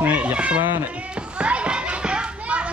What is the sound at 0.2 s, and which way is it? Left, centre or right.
Speech, right.